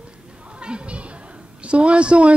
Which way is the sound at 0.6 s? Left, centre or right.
Right.